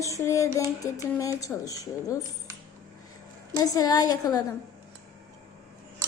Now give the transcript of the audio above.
Şuraya denk getirmeye çalışıyoruz. Mesela yakaladım.